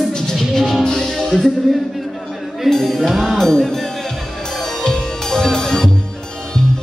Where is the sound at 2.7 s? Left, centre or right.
Centre.